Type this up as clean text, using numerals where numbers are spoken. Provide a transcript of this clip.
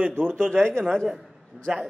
એ ધૂળ તો જાય કે ના જાય? જાય.